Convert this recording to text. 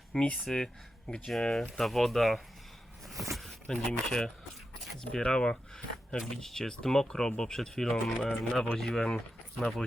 Misy, gdzie ta woda będzie mi się zbierała. Jak widzicie, jest mokro, bo przed chwilą nawoziłem.